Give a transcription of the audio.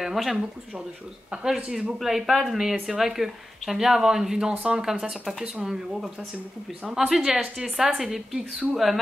Moi j'aime beaucoup ce genre de choses. Après j'utilise beaucoup l'iPad, mais c'est vrai que j'aime bien avoir une vue d'ensemble comme ça sur papier sur mon bureau, comme ça c'est beaucoup plus simple. Ensuite j'ai acheté ça, c'est des Picsou